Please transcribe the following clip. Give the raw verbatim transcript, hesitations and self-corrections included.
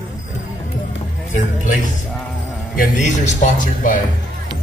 Third place. Again, these are sponsored by.